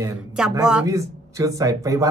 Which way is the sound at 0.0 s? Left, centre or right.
Centre.